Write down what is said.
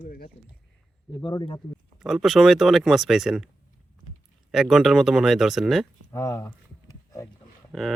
অল্প সময় তো অনেক মাছ পাইছেন, 1 ঘন্টার মতো মনে হয় ধরছেন না? হ্যাঁ, একদম।